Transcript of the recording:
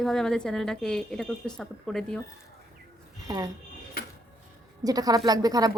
এভাবে আমাদের চ্যানেলটাকে এটাকে একটু সাপোর্ট করে দিও। হ্যাঁ, যেটা খারাপ লাগবে খারাপ।